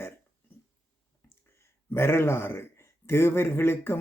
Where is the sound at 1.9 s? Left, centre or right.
Left.